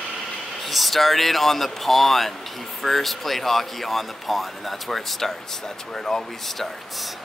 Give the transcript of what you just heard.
He started on the pond. He first played hockey on the pond, and that's where it starts. That's where it always starts.